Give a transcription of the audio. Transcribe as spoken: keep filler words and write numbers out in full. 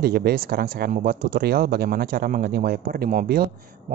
D J B, sekarang saya akan membuat tutorial bagaimana cara mengganti wiper di mobil.